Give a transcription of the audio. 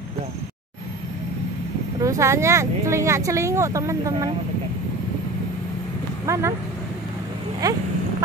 Rusanya celingak-celinguk teman-teman. Mana?